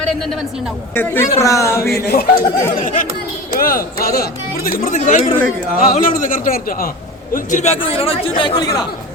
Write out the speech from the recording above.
എന്റെ മനസ്സിലുണ്ടാവും. അതാ ഇപ്പുറത്തേക്ക്, ഇപ്പുറത്തേക്ക്, സായി ഇപ്പുറത്തേക്ക്. ആ, അവിടെ, അവിടെ, കറക്റ്റ്, കറക്റ്റ്. ആ, ഇച്ചിരി ബാക്ക് കളിക്കടാ, ഇച്ചിരി ബാക്ക് കളിക്കടാ.